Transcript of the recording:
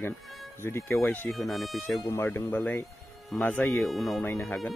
जुदि KYC होनानै फैसाया गोमारदोंबालाय मा जायो उनाव नायनो हागोन।